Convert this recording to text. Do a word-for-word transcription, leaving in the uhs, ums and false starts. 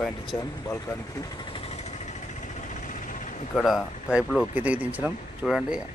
Point ఇచ్చాము బాల్కానికి. ఇక్కడ పైపులు కిందికి దించినాం చూడండి.